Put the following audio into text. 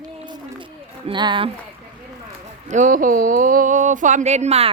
นะโอ้โห from Denmark.